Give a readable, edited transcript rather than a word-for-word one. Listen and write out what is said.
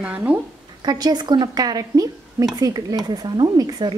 Cut చేసుకున్న క్యారెట్ని మిక్సీకి వేసేసాను మిక్సర్లో.